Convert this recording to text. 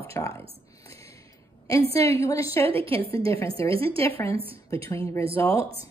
Tries. And so you want to show the kids the difference. There is a difference between results